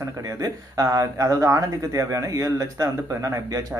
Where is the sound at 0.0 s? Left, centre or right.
Right.